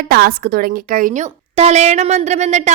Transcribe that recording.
Task തുടങ്ങിക്കഴിഞ്ഞു. തലയണ മന്ത്രം എന്ന.